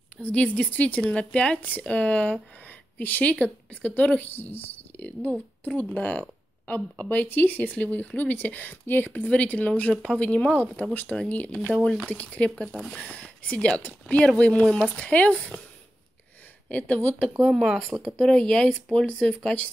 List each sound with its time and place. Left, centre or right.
0.2 s speech: left
4.3 s speech: left
10.8 s speech: left
11.7 s speech: centre
12.1 s speech: left
16.6 s speech: left
17.5 s speech: centre
18.2 s speech: centre